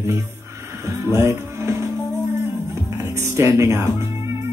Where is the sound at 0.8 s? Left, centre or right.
Right.